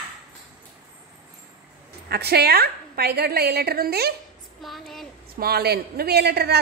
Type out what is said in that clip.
అక్షయ, పైగడ్లో ఏ letter ఉంది? Small N. Small N. నువ్వు ఏ letter?